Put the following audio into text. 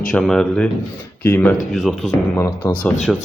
Kəmərli, qiymət 130 min manatdan satışa.